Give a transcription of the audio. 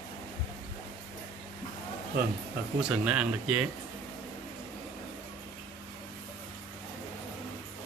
Vâng, và cú sừng nó ăn được dế.